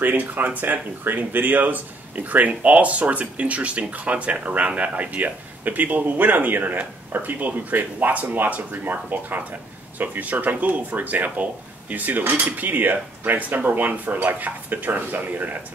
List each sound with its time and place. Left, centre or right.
0.0 s speech: right